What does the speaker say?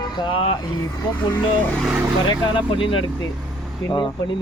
ഇപ്പൊ ഫുള്ള് കുറെ കാലം പണി നടത്തി, പിന്നെ പണി.